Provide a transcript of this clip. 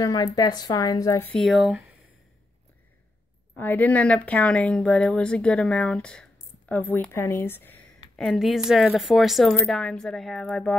They're my best finds, I feel. I didn't end up counting, but it was a good amount of wheat pennies. And these are the 4 silver dimes that I have. I bought.